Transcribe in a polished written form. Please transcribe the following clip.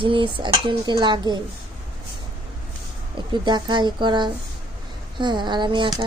জিনিস একজনকে লাগে একটু দেখা করা। হ্যাঁ, আর আমি একা।